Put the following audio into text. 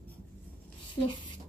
50.